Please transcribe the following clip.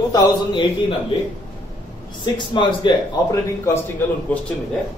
2018 ಅಲ್ಲಿ 6 ಮಾರ್ಕ್ಸ್ಗೆ operating casting ಅಲ್ಲಿ ಒಂದು ಕ್ವಶನ್ ಇದೆ.